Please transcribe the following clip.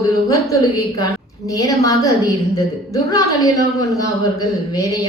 லுஹர் தொழுகைக்கான நேரமாக அது இருந்தது. துர்ரா ரலியல்லாஹு அன்ஹு அவர்கள் வேற.